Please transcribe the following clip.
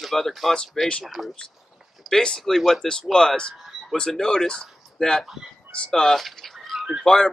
Of other conservation groups. Basically what this was, was a notice that environmental